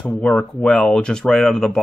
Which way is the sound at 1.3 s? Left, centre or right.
Centre.